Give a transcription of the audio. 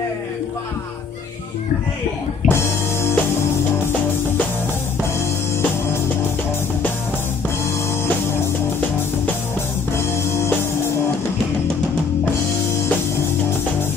(no speech)